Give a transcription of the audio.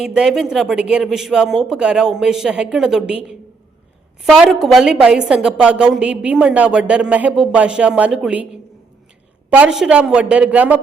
ದೇವೇಂದ್ರ ಬಡಿಗೇರ್, ವಿಶ್ವ ಮೋಪಗಾರ, ಉಮೇಶ್ ಹೆಗ್ಗಣದೊಡ್ಡಿ, ಫಾರೂಕ್ ವಲ್ಲಿಬಾಯಿ, ಸಂಗಪ್ಪ ಗೌಂಡಿ, ಭೀಮಣ್ಣ ವಡ್ಡರ್, ಮೆಹಬೂಬ್ ಬಾಷಾ ಮನಗುಳಿ, ಪರಶುರಾಮ್ ವಡ್ಡರ್, ಗ್ರಾಮ.